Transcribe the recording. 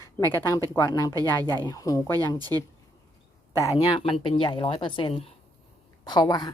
แม้กระทั่งเป็นกวักนางพญาใหญ่หูก็ยังชิด แต่อันเนี้ยมันเป็นใหญ่100%เพราะว่า